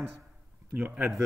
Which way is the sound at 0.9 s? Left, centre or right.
Centre.